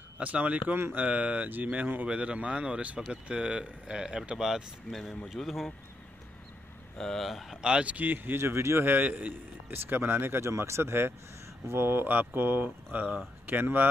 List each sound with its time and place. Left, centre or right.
0.2 s speech: right
0.7 s a man's voice: right
1.0 s speech: right; by 5.7 s centre
7.0 s speech: centre
7.6 s a man's voice: centre; by 8.8 s right
8.8 s a man's voice: right